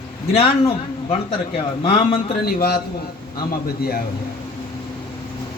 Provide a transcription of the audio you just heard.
જ્ઞાનનું ભણતર કહેવાય. મહામંત્રની વાત આમાં બધી આવે.